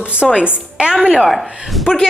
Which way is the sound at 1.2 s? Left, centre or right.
Centre.